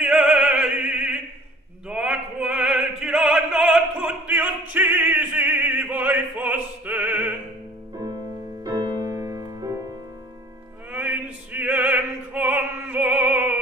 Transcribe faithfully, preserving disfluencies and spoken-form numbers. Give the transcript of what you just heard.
Miei, da quel tiranno tutti uccisi voi foste. E insiem con voi.